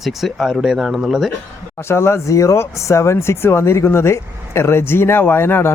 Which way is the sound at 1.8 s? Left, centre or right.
Left.